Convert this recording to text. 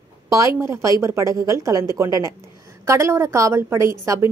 பாய்மர fibre படகுகள் கலந்து கொண்டன. கடலோர காவல்படை சப்.